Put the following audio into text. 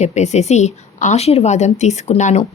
చెప్పేసేసి ఆశీర్వాదం తీసుకున్నాను.